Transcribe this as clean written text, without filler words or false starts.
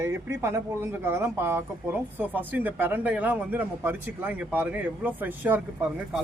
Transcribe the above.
எப்படி பண்ண போகிறதுன்றதுக்காக தான் பார்க்க போகிறோம். ஸோ ஃபஸ்ட்டு இந்த பிரண்டையெல்லாம் வந்து நம்ம பறிச்சுக்கலாம். இங்கே பாருங்கள் எவ்வளோ ஃப்ரெஷ்ஷாக இருக்குது பாருங்கள்.